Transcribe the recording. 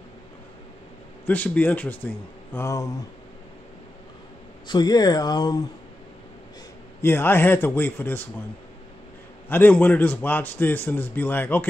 This should be interesting. So yeah, I had to wait for this one. I didn't want to just watch this and just be like, okay,